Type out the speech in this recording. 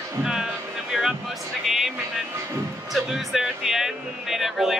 And then we were up most of the game, and then to lose there at the end made it really